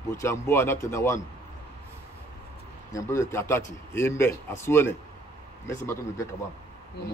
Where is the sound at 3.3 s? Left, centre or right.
Centre.